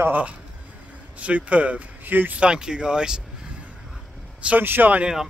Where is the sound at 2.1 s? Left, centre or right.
Right.